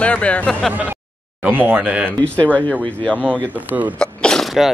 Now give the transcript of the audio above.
Bear. Good morning. You stay right here, Wheezy. I'm going to get the food. God.